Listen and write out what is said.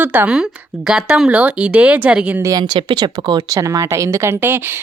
ప్రస్తుతం గతంలో ఇదే జరిగింది అని చెప్పి చెప్పుకోవచ్చు అనమాట. ఎందుకంటే